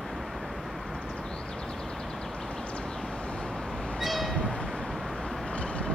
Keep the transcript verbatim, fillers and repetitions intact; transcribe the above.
(no speech)